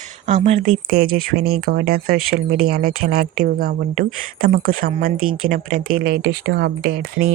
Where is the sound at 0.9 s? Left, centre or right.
Right.